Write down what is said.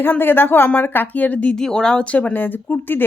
এখান থেকে দেখো আমার কাকি আর দিদি ওরা হচ্ছে মানে কুর্তি।